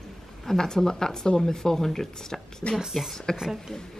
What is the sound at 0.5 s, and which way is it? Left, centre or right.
Speech, centre.